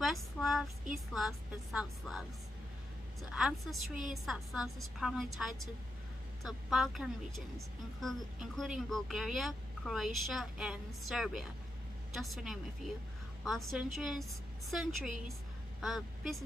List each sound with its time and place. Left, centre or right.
0.0 s child singing: centre
0.9 s speech: centre
3.3 s speech: centre